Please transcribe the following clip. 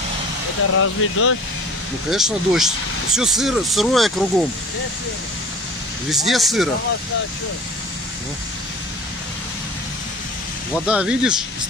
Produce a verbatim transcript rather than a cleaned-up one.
Это разве дождь? Ну, конечно, дождь. Все сыро, сырое кругом. Везде сыро. Ну. Вода, видишь?